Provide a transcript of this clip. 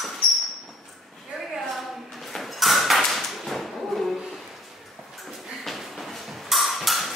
Here we go. Ooh.